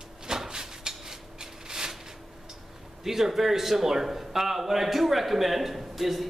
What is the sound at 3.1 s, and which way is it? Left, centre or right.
A man's voice, centre.